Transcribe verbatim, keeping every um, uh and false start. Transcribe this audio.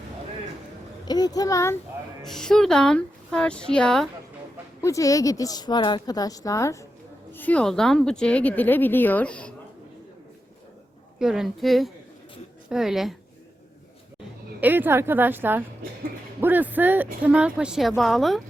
Evet, hemen şuradan karşıya Buca'ya gidiş var arkadaşlar. Şu yoldan Buca'ya gidilebiliyor. Görüntü böyle. Evet arkadaşlar, burası Kemalpaşa'ya bağlı.